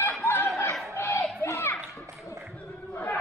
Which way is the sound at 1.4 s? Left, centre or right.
Left.